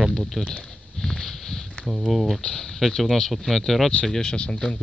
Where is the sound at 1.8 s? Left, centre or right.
Centre.